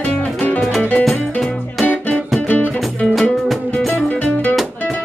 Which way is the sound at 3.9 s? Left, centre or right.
Left.